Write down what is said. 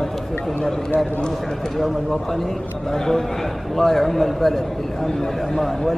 توفيق الله بالله بمناسبة اليوم الوطني، بقول الله يعم البلد بالأمن والأمان.